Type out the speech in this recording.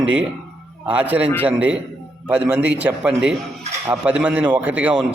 ఆచరించండి, 10 మందికి చెప్పండి, ఆ 10 మందిని ఒకటిగా ఉంచండి.